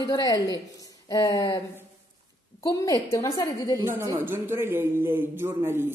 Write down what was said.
Torelli commette una serie di delitti. No, no, no, Johnny Torelli è il giornalista.